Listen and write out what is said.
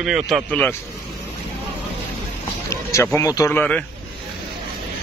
Tatlılar. Çapa motorları.